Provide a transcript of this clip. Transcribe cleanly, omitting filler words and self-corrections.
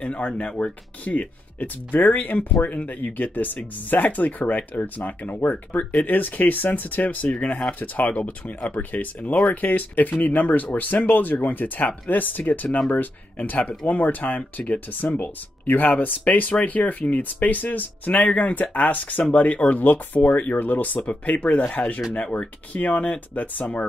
In our network key. It's very important that you get this exactly correct or it's not going to work. It is case sensitive, so you're going to have to toggle between uppercase and lowercase. If you need numbers or symbols, you're going to tap this to get to numbers and tap it one more time to get to symbols. You have a space right here if you need spaces. So now you're going to ask somebody or look for your little slip of paper that has your network key on it that's somewhere.